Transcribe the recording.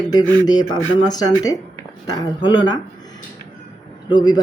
বেগুন দিয়ে পাবদা মাছ রাঁধতে, তার হলো না। রবিবার।